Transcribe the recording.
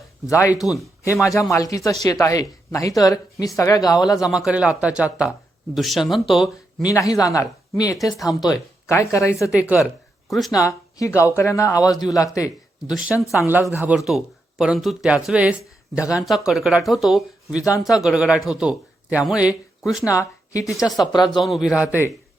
जा इथून, हे माझ्या मालकीचं शेत आहे, नाहीतर मी सगळ्या गावाला जमा करेल आत्ताच्या आत्ता. दुष्यंत म्हणतो, मी नाही जाणार, मी येथेच थांबतोय, काय करायचं ते कर. कृष्णा ही गावकऱ्यांना आवाज देऊ लागते. दुष्यंत चांगलाच घाबरतो, परंतु त्याच वेळेस ढगांचा कडकडाट होतो, विजांचा गडगडाट होतो. त्यामुळे कृष्णा ही तिच्या सपरात जाऊन उभी राहते.